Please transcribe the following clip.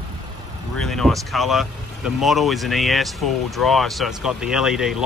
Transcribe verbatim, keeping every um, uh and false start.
Really nice color. The model is an E S four-wheel drive, so it's got the L E D